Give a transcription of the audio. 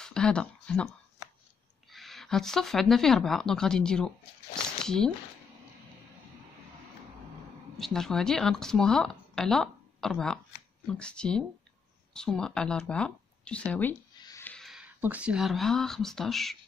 هذا هنا هاد الصف عندنا فيه 4، donc غادي نديرو 60 باش نعرفو هادي غنقسموها على 4. Donc 60 مقسومة على 4 تساوي، donc 60 على 4 15.